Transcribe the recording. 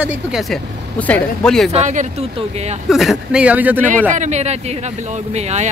देख तो कैसे है उस साइड है, बोलिए एक बार। सागर तू तो गया। नहीं अभी जो तूने बोला। मेरा चेहरा ब्लॉग में आया।